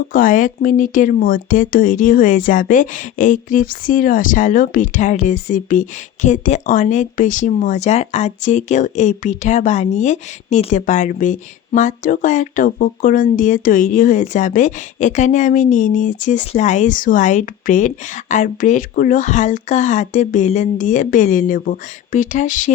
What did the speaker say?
কয়েক মিনিটের মধ্যে তৈরি হয়ে যাবে এই ক্রিপসি রসালো পিঠার রেসিপি। খেতে অনেক বেশি মজার, আর যে কেউ এই পিঠা বানিয়ে নিতে পারবে। মাত্র কয়েকটা উপকরণ দিয়ে তৈরি হয়ে যাবে। এখানে আমি নিয়ে নিয়েছি slice white bread, আর ব্রেডগুলো হালকা হাতে বেলুন দিয়ে বেলে নেব। পিঠার।